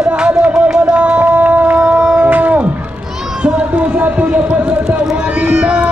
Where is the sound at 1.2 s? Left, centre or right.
Right.